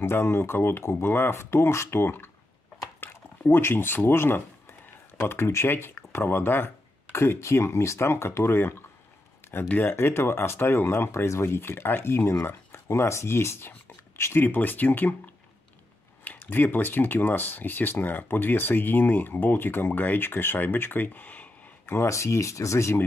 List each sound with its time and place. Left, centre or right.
0.0 s speech: left
3.0 s a sound: left
5.3 s speech: left
7.1 s speech: left
21.8 s speech: left